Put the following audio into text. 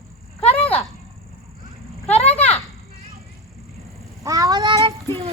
खरं का? खरं का? आवाज आला.